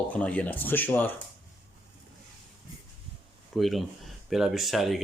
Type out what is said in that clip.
Balkona yenə çıxış var. Buyurun, belə bir səliqə.